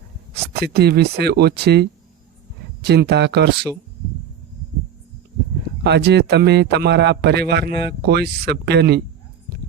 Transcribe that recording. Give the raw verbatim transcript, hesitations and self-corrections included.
સ્થિતિ વિશે ઓછી ચિંતા કરશો. આજે તમે તમારા પરિવારના કોઈ સભ્યની.